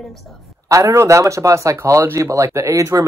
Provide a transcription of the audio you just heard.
I don't know that much about psychology, but like the age where